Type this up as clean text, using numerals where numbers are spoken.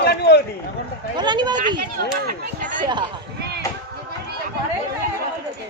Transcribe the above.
Kalyani Boudi.